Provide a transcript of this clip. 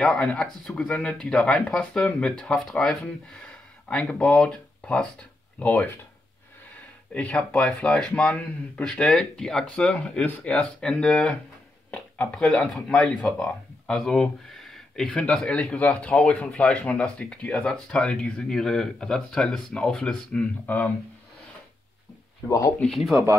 Eine Achse zugesendet, die da reinpasste, mit Haftreifen eingebaut, passt, läuft. Ich habe bei Fleischmann bestellt, die Achse ist erst Ende April, Anfang Mai lieferbar. Also ich finde das ehrlich gesagt traurig von Fleischmann, dass die Ersatzteile, die sie in ihre Ersatzteillisten auflisten, überhaupt nicht lieferbar.